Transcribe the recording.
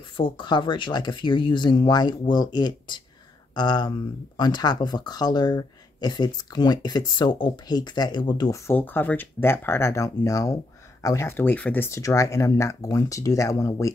Full coverage, like if you're using white, will it on top of a color, if it's so opaque that it will do a full coverage? That part I don't know. I would have to wait for this to dry, and I'm not going to do that. I want to wait.